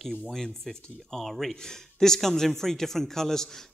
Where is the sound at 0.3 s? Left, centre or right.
Centre.